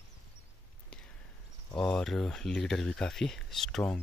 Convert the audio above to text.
और लीडर भी काफ़ी स्ट्रॉन्ग।